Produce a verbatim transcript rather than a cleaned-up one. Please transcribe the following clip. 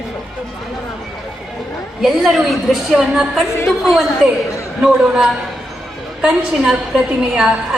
ಎಲ್ಲರೂ ಈ ದೃಶ್ಯವನ್ನ ಕಣ್ತುಂಬುವಂತೆ ನೋಡೋಣ. ಕಂಚಿನ ಪ್ರತಿಮೆಯ.